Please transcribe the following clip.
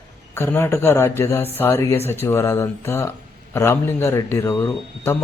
ಕರ್ನಾಟಕ ರಾಜ್ಯದ ಸಾರಿಗೆ ಸಚಿವರಾದಂಥ ರಾಮಲಿಂಗಾರೆಡ್ಡಿರವರು ತಮ್ಮ.